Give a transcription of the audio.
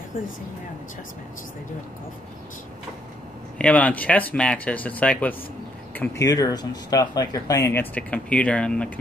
Exactly the same way on a chess match as they do in a golf match. Yeah, but on chess matches, it's like with computers and stuff, like you're playing against a computer and the